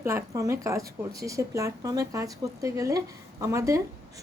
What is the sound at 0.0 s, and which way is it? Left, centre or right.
A woman's voice, centre.